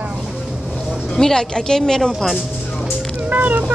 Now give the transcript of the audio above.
Mira, aquí hay melon pan.